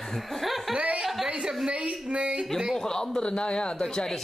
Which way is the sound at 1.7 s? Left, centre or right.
Right.